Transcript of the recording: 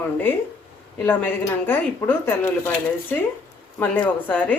ఇలా మెదిగినాక ఇప్పుడు తెల్ల ఉల్లిపాయలు వేసి మళ్ళీ ఒకసారి.